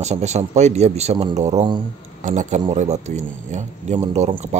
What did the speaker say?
Sampai-sampai dia bisa mendorong anakan murai batu ini ya. Dia mendorong kepala.